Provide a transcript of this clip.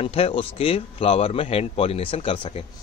है उसके फ्लावर में हैंड पॉलिनेशन कर सकें।